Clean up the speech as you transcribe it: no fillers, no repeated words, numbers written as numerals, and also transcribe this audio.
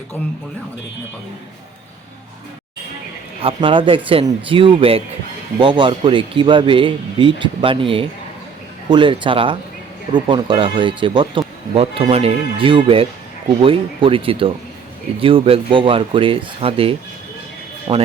কম মূল্যে আমাদের এখানে পাবেন। আপনারা দেখছেন জিও ব্যাগ ব্যবহার করে কিভাবে বিট বানিয়ে ফুলের চারা রোপণ করা হয়েছে। বর্তমানে জিও ব্যাগ খুবই পরিচিত। জিও ব্যাগ ব্যবহার করে ছাদে।